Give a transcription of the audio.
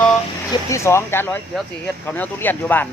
คลิปที่ 2 จารย์หลอยเดี๋ยวสิเฮ็ดข้าวเหนียวทุเรียนอยู่บ้าน